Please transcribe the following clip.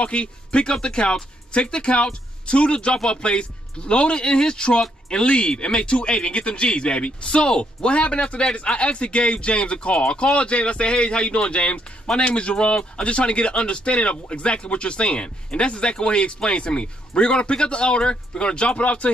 Pick up the couch, take the couch to the drop-off place, load it in his truck, and leave, and make 280 and get them G's, baby. So what happened after that is I actually gave James a call. I called James. I said, hey, how you doing, James? My name is Jerome. I'm just trying to get an understanding of exactly what you're saying. And that's exactly what he explained to me. We're gonna pick up the order. We're gonna drop it off to